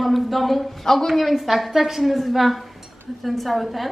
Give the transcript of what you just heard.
Mamy w domu. Ogólnie więc tak, tak się nazywa ten cały ten.